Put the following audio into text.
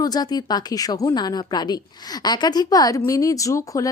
প্রজাতির পাখি সহ নানা প্রাণী। একাধিকবার মিনি জু খোলা।